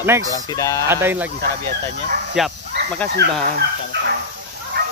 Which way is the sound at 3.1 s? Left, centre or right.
Right.